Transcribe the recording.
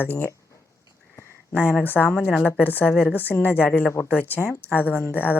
நான் எனக்கு சாமந்தி நல்லா பெருசாகவே இருக்குது, சின்ன ஜாடியில் போட்டு வச்சேன். அது வந்து அதை.